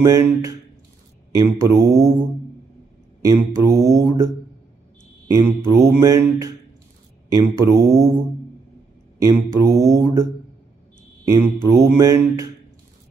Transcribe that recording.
Improve, improved, improvement, improve, improved, improvement.